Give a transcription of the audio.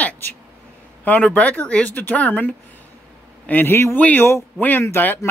Match. Hunter Becker is determined, and he will win that match.